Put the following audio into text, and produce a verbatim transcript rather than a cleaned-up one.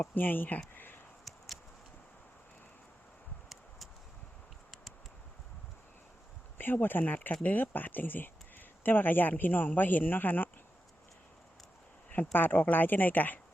บักใหญ่ค่ะ แพ้วบ่ถนัดคักเด้อปาดจั่งซี้ แต่ว่าก็ย้านพี่น้องบ่เห็นเนาะค่ะเนาะ คันปาดออกหลายจั่งใดกะ